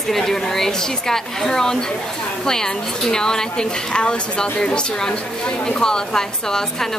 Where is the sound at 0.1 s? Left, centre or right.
Centre.